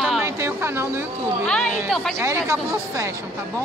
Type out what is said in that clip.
Também tem o canal no YouTube. Ah, então faz Érica Plus Fashion, tá bom?